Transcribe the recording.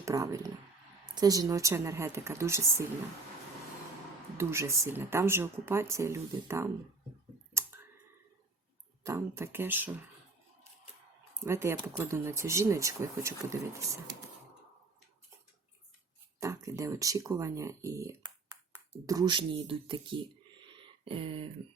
Правильно. Це жіноча енергетика, дуже сильна. Дуже сильна. Там же окупація, люди, там таке, що. Давайте я покладу на цю жіночку, я хочу подивитися. Так, іде очікування, і дружні йдуть такі.